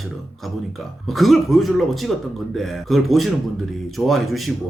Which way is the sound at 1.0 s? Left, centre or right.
Centre.